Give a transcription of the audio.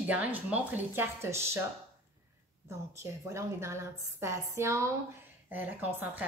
Gang, je vous montre les cartes chats. Donc voilà, on est dans l'anticipation, la concentration.